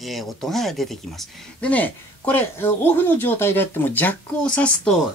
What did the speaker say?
音が出てきます。でね、これ、オフの状態であってもジャックを挿すと、